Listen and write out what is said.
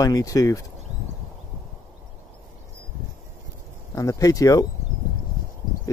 Finely toothed. And the petiole